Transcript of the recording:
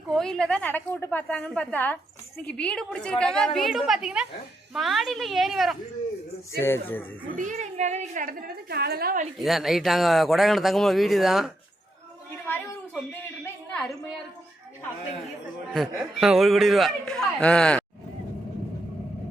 கோயில்ல தான் நடக்க விட்டு பார்த்தாங்கன்னு பார்த்தா இன்னைக்கு வீடு புடிச்சிருக்காங்க. வீடும் பாத்தீங்கன்னா மாடியில ஏறி வரோம். சரி சரி சரி. முடியல எங்களால. இன்னைக்கு நடந்து நடந்து காலெல்லாம் வலிக்குது. இதான் நைட் நாங்கள் கொடைக்கானல் தங்கும்போது வீடு தான். இது மாதிரி ஒரு சொந்த வீடு இருந்தா இன்னும் அருமையா இருக்கும். 1 கோடி ரூபா. ஆ.